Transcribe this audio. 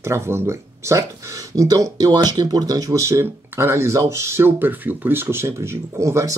Travando aí, certo? Então, eu acho que é importante você analisar o seu perfil. Por isso que eu sempre digo, conversa